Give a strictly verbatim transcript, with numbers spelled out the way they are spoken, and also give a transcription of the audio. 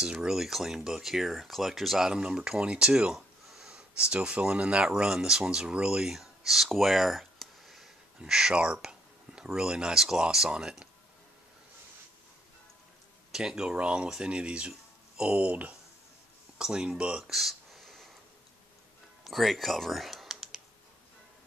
This is a really clean book here. Collector's item number twenty-two. Still filling in that run. This one's really square and sharp. Really nice gloss on it. Can't go wrong with any of these old clean books. Great cover.